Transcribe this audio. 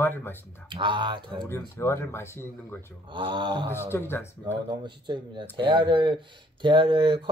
마신다. 아, 대화를 마신다. 우리는 대화를 마시는 거죠. 좀 더 시적이지 않습니까? 너무 시적입니다. 대화를.